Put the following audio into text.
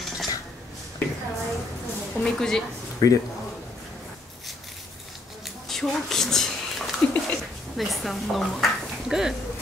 おみくじ。 Read it. 小吉。This sound normal. Good.